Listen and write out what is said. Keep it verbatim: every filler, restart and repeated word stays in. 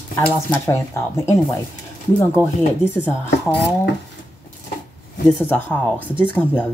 I lost my train of thought. But anyway, we're gonna go ahead. This is a haul. This is a haul. So this is gonna be a